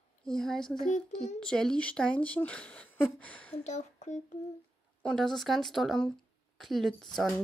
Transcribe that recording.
Wie heißen sie? Küken. Die Jellysteinchen. Und auch Küken. Und das ist ganz doll am Glitzern.